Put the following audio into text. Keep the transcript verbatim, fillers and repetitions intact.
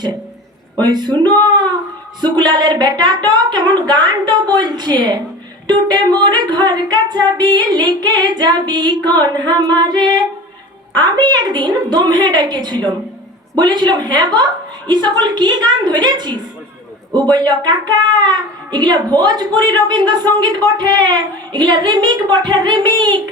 ওই শুনো, শুকলালের বেটাটো কেমন গানটো বলছে, টুটে মোর ঘর কাছাবি লিকে যাবি কন হামারে। আমি একদিন দমহে ডাইকেছিলাম, বলেছিলাম হ্যাঁ বো, ই সকল কি গান ধরেছিস? ও বলল, কাকা এগুলা ভোজপুরি রবীন্দ্রসঙ্গীত বটে, এগুলা রিমিক বটে, রিমিক।